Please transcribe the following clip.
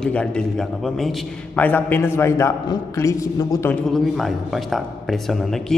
Ligar e desligar novamente, mas apenas vai dar um clique no botão de volume mais. Vai estar pressionando aqui.